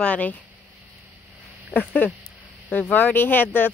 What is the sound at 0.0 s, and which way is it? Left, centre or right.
Speech, centre.